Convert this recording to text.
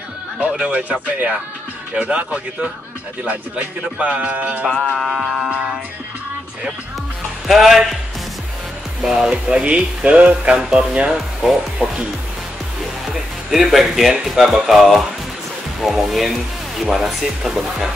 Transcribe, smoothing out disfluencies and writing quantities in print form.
Oh, udah mulai capek ya? Ya udah kalau gitu, nanti lanjut lagi ke depan. Bye. Hai. Balik lagi ke kantornya Ko Hoki. Oke, jadi back again kita bakal ngomongin gimana sih terbentuknya.